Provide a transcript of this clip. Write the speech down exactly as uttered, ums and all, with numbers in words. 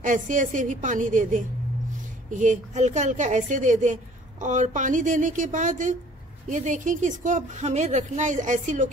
ऐसे ऐसे भी पानी दे दें, ये हल्का हल्का ऐसे दे दें। और पानी देने के बाद ये देखें कि इसको अब हमें रखना ऐसी।